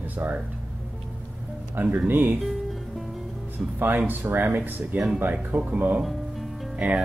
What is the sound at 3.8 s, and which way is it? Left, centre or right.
Speech, right.